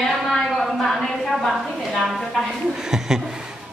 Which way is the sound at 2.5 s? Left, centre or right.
Centre.